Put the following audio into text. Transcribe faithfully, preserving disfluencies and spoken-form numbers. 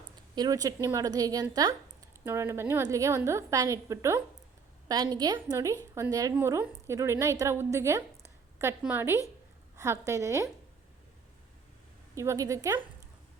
ಈರುಳ್ಳಿ ಚಟ್ನಿ ಮಾಡೋದು ಹೇಗೆ ಅಂತ ನೋಡೋಣ ಬನ್ನಿ. ಮೊದಲಿಗೆ ಒಂದು ಪ್ಯಾನ್ ಇಟ್ಬಿಟ್ಟು ಪ್ಯಾನ್ಗೆ ನೋಡಿ ಒಂದು ಎರಡು ಮೂರು ಈರುಳ್ಳಿನ ಈ ಥರ ಉದ್ದಿಗೆ ಕಟ್ ಮಾಡಿ ಹಾಕ್ತಾಯಿದ್ದೇನೆ. ಇವಾಗ ಇದಕ್ಕೆ.